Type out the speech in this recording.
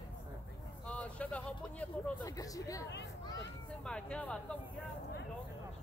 Sawv daws ho muab nyiaj tuaj rau ntawm kuv thiab, ntawm txiv Txhiaj Mais thiab Vam Tooj thiab.